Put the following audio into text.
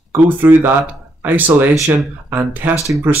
Go through that isolation and testing procedure.